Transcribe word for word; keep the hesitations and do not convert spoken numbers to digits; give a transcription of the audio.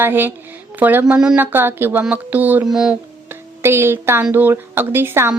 आहे. फळं म्हणू नका किंवा मग तूर, मूग, तेल, तांदूळ, अगदी सामान.